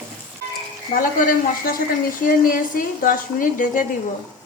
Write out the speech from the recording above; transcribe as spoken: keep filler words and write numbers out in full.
ভালো করে মশলার সাথে মিশিয়ে নিয়েছি, দশ মিনিট ঢেকে দিব।